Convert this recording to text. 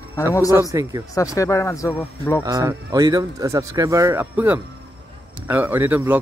Aru ngok thank you. Subscriber ém ajjoko vlog sém. Oinitom subscriber appíngém, Oinitom Vlog.